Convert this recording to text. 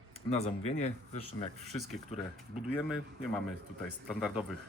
Na zamówienie, zresztą jak wszystkie, które budujemy, nie mamy tutaj standardowych.